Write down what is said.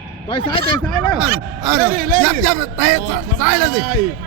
ต่อยซ้ายเตะซ้ายแล้ว ยับยับเตะซ้ายเลยสิ